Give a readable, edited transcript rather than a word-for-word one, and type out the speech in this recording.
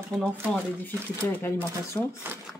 Ton enfant a des difficultés avec l'alimentation.